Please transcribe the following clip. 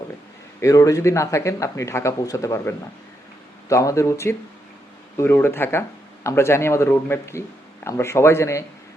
হবে। এই রোডে যদি না থাকেন আপনি ঢাকা পৌঁছাতে পারবেন না। তো আমাদের উচিত ওই রোডে থাকা। আমরা জানি আমাদের রোডম্যাপ কি, আমরা সবাই জানি।